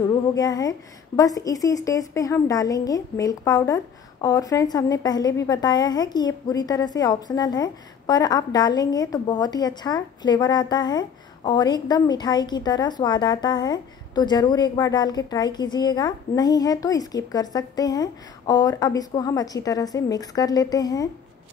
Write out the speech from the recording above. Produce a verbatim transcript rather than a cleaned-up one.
शुरू हो गया है। बस इसी स्टेज पे हम डालेंगे मिल्क पाउडर। और फ्रेंड्स, हमने पहले भी बताया है कि ये पूरी तरह से ऑप्शनल है, पर आप डालेंगे तो बहुत ही अच्छा फ्लेवर आता है और एकदम मिठाई की तरह स्वाद आता है। तो ज़रूर एक बार डाल के ट्राई कीजिएगा, नहीं है तो स्किप कर सकते हैं। और अब इसको हम अच्छी तरह से मिक्स कर लेते हैं।